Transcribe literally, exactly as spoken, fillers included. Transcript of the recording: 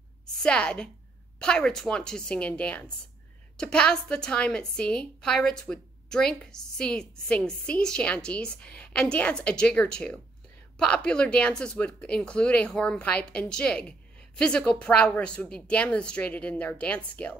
Said, "Pirates want to sing and dance." To pass the time at sea, pirates would drink, see, sing sea shanties, and dance a jig or two. Popular dances would include a hornpipe and jig. Physical prowess would be demonstrated in their dance skills.